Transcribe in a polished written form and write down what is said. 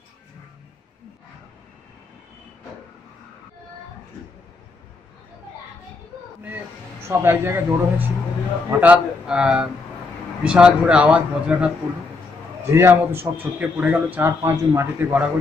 সব এক জায়গায় জড়ো হয়েছিল। হঠাৎ বিশাল জোরে আওয়াজ, বজ্রাঘাত পড়লো, যে যার মতো সব ছটকে পড়ে গেল। 4-5 জন মাটিতে গড়াগড়ি।